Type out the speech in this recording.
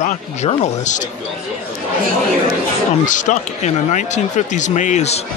Rock journalist. I'm stuck in a 1950s maze.